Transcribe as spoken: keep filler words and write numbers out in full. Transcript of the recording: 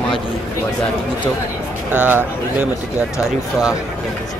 Maji wa Dar Digital. Uh, leo imetokea taarifa ya.